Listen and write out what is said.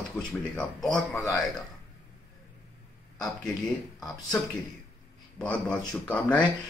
कुछ मिलेगा, बहुत मजा आएगा आपके लिए, आप सबके लिए। बहुत बहुत शुभकामनाएं।